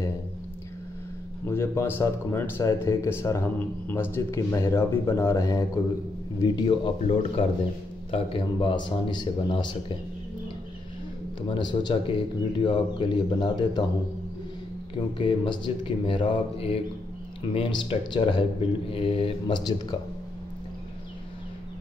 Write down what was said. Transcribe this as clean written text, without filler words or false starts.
मुझे 5-7 कमेंट्स आए थे कि सर हम मस्जिद की मेहराबी बना रहे हैं, कोई वीडियो अपलोड कर दें ताकि हम बआसानी से बना सकें। तो मैंने सोचा कि एक वीडियो आपके लिए बना देता हूँ, क्योंकि मस्जिद की मेहराब एक मेन स्ट्रक्चर है मस्जिद का।